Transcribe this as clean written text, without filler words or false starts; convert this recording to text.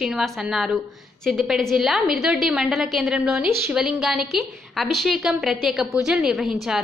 శ్రీనివాస్ అన్నారు. సిద్దిపేట జిల్లా మిరుదొడ్డి మండల కేంద్రంలోని శివలింగానికి అభిషేకం, ప్రత్యేక పూజలు నిర్వహించారు.